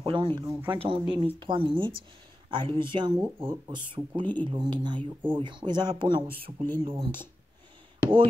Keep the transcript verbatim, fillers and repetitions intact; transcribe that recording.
Yango na elongi, ovandi yango deux minutes, trois minutes. Ale, ozwi yango, osukuli elongi na yo. Oyo oyo ezaka mpona kosukula elongi oyo.